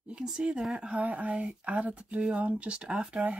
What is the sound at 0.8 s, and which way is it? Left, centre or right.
Speech, right.